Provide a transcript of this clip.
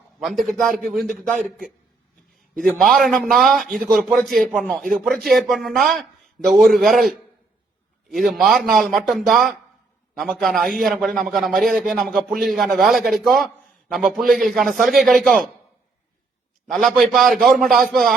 வந்துகிட்டு தான் இருக்கு, விழுந்துகிட்டு தான் இருக்கு. இது மாறணும்னா இதுக்கு ஒரு புரட்சி ஏற்படணும். இது புரட்சி ஏற்படணும்னா இந்த ஒரு விரல் இது மாறினால் மட்டும்தான் நமக்கான அங்கீகாரம் கிடைக்கும், நமக்கான மரியாதை கிடைக்கும், நமக்கு பிள்ளைகளுக்கான வேலை கிடைக்கும், நம்ம பிள்ளைகளுக்கான சலுகை கிடைக்கும். நல்லா போய் பார், கவர்மெண்ட்.